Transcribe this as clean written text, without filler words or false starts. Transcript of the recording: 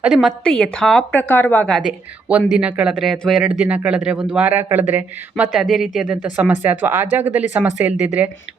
ಅದೇ ಮತ್ತೆ ಯಥಾಪ್ರಕಾರವಾಗಿ ಅದೇ ಒಂದು ದಿನ ಕಳೆದ್ರೆ ಅಥವಾ 2 ದಿನ ಕಳೆದ್ರೆ, ಒಂದು ವಾರ ಕಳೆದ್ರೆ ಮತ್ತೆ ಅದೇ ರೀತಿಯಾದಂಥ ಸಮಸ್ಯೆ, ಅಥವಾ ಆ ಜಾಗದಲ್ಲಿ ಸಮಸ್ಯೆ ಇಲ್ಲದಿದ್ದರೆ.